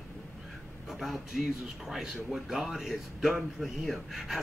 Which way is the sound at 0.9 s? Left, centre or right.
Centre.